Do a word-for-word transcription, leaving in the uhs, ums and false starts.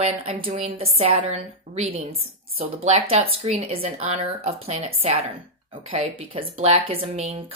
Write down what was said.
When I'm doing the Saturn readings. So the blacked out screen is in honor of planet Saturn, okay? Because black is a main